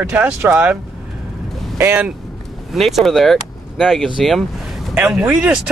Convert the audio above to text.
Test drive, and Nate's over there. Now you can see him. And we just